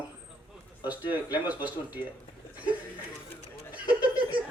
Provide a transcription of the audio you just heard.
First climax first வந்துட்டியே.